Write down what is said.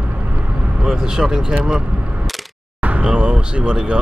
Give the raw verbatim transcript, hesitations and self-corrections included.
Worth a shot in camera. Oh well, we'll see what it got.